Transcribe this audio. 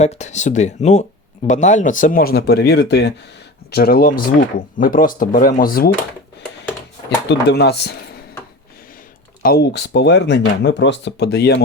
Ефект сюди. Ну, банально, це можна перевірити джерелом звуку. Ми просто беремо звук, і тут, де в нас AUX повернення, ми просто подаємо.